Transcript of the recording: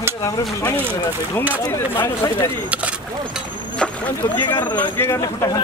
अनि ढुङ्गा चाहिँ हाल्नुहोस् है फेरि। गेगरले खुट्टा।